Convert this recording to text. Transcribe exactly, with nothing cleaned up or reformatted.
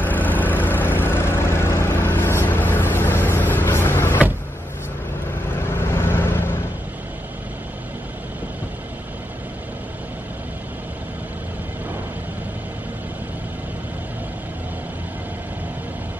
(no speech)